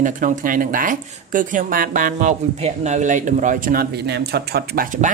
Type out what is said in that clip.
នៅក្នុងថ្ងៃនេះដែរ គឺខ្ញុំបាទបានមកវិភាគនៅលេខតម្រុយឆ្នោតវៀតណាមឆុតឆុតច្បាស់ច្បាស់។